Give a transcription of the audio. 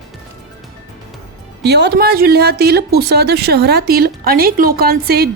यवतमाळ जिल्ह्यातील पुसद शहरातील अनेक लोकांचे.